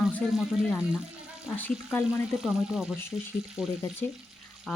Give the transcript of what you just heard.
মাংসের মতনই রান্না। আর শীতকাল মানে তো টমেটো অবশ্যই, শীত পড়ে গেছে।